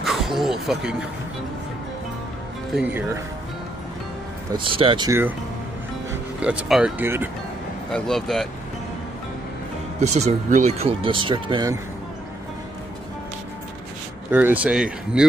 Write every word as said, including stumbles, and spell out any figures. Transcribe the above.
Cool fucking thing here. That statue. That's art, dude. I love that. This is a really cool district, man. There is a new